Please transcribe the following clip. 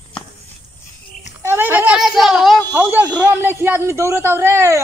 ए भाई, अरे हौ जो ड्रम लेके आदमी दौड़त रे।